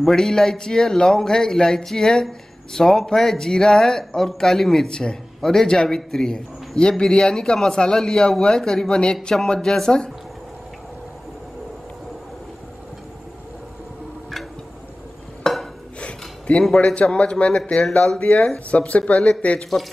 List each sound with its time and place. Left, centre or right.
0.0 s speech: centre
15.5 s dishes: centre
16.0 s a sound: left
16.7 s speech: left